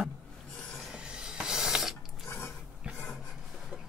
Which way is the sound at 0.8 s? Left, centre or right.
Centre.